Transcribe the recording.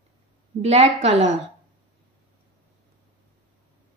Black color.